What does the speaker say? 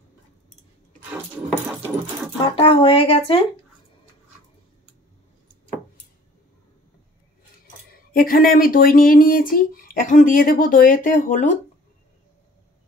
বাটা হয়ে গেছে। এখানে আমি দই নিয়ে নিয়েছি। এখন দিয়ে দেব দইয়েতে হলুদ।